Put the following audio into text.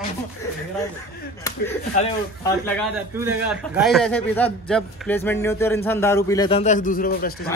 अरे वो हाथ लगा था, तू लगा। गाइस ऐसे पीता जब प्लेसमेंट नहीं होती और इंसान दारू पी लेता है तो ऐसे दूसरों को फ्रस्ट्रेशन।